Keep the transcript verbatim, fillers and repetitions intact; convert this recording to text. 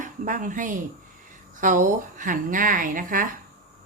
บั้งให้ เขาหั่นง่ายนะคะ